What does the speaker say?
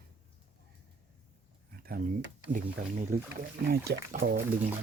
ถ้ามันดึงไปไม่ลึกก็น่าจะพอดึงมา